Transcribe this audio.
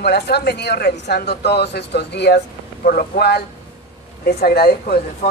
Las han venido realizando todos estos días, por lo cual les agradezco desde el fondo.